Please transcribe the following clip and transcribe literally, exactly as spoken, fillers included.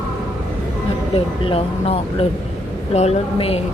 เดินไปรอข้างนอกเดิน รอรถเมล์